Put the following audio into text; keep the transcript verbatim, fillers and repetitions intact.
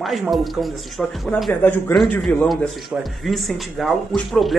Mais malucão dessa história, ou na verdade o grande vilão dessa história, Vincent Gallo, os problemas.